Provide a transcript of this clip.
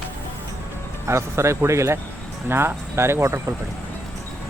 हा रस्ता सरळ पुढे गेला आहे आणि हा डायरेक्ट वॉटरफॉलकडे.